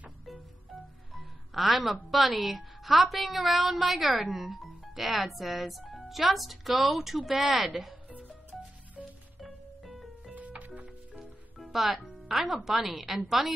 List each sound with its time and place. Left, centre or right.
1.1 s music: centre
2.0 s a woman's voice: centre
8.5 s music: centre
10.3 s music: right
11.7 s speech: centre